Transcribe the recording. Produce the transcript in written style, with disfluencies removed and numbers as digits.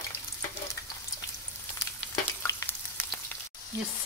You